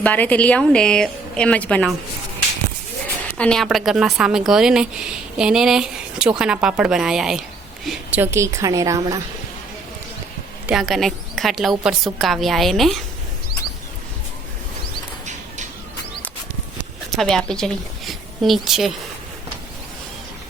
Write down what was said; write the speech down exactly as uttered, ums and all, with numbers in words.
બારેથી લઈ આવું ને એમ જ બનાવું. અને આપણા ઘરના સામે ઘરે ને એને ને ચોખાના પાપડ બનાવ્યા એ, જો કે ખણે રામણા ત્યાં કને ખાટલા ઉપર સુકાવ્યા એને. હવે આપી જઈ નીચે.